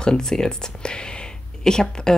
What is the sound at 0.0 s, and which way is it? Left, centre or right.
Speech, centre.